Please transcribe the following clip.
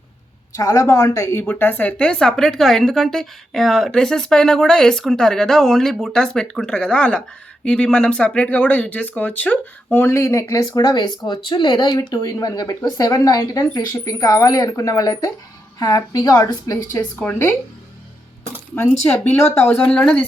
చాలా బాగుంటాయి ఈ బుట్టాస్ అయితే సపరేట్గా, ఎందుకంటే డ్రెస్సెస్ పైన కూడా వేసుకుంటారు కదా, ఓన్లీ బుట్టాస్ పెట్టుకుంటారు కదా, అలా ఇవి మనం సపరేట్గా కూడా యూజ్ చేసుకోవచ్చు. ఓన్లీ నెక్లెస్ కూడా వేసుకోవచ్చు, లేదా ఇవి 2 ఇన్ 1గా పెట్టుకోవచ్చు. 799 free shipping. కావాలి అనుకున్న వాళ్ళైతే హ్యాపీగా ఆర్డర్స్ ప్లేస్ చేసుకోండి. మంచిగా బిలో 1000లోనే.